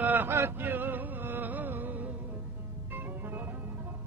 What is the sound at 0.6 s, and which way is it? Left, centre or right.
Music, right.